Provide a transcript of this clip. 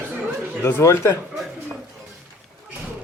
Дозвольте.